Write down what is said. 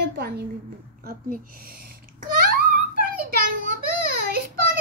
पानी भी अपने कहाँ पानी डालूं अब इस पानी।